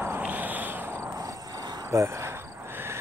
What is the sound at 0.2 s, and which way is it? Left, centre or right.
Cricket, right.